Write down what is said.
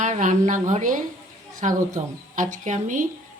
রান্নাঘরে স্বাগতম। আজকে আমি